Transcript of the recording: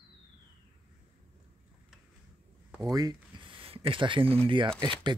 Hoy está siendo un día espectacular.